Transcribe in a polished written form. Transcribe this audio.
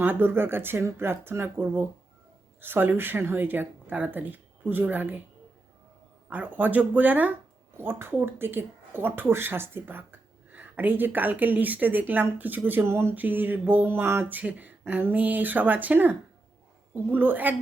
মা দুর্গার কাছে আমি প্রার্থনা করব সলিউশন হয়ে যাক তাড়াতাড়ি পুজোর আগে। আর অযোগ্য যারা, কঠোর থেকে কঠোর শাস্তি পাক। আর এই যে কালকে লিস্টে দেখলাম কিছু কিছু মন্ত্রীর বৌমা আছে, মেয়ে এসব আছে না, ওগুলো।